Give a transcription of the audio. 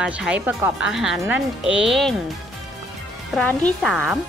มาใช้ประกอบอาหารนั่นเอง ร้านที่ 3